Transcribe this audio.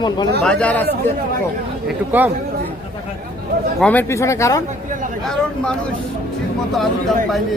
বাজার আজকে একটু কম। একটু কম। কমের পিছনে কারণ? কারণ মানুষ ঠিক মতো আলুর দাম পায়নি।